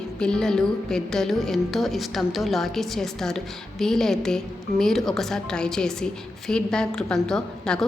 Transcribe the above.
పిల్లలు పెద్దలు ఎంతో ఇష్టంతో లాకీస్ చేస్తారు. వీలైతే మీరు ఒకసారి ట్రై చేసి ఫీడ్బ్యాక్ రూపంలో నాకు.